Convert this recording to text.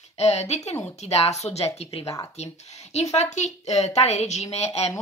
detenuti da soggetti privati. Infatti tale regime è